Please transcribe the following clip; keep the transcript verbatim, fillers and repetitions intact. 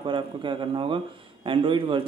पर आपको क्या करना होगा, एंड्रॉइड वर्जन।